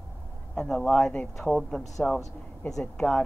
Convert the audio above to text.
And the lie they've told themselves is that God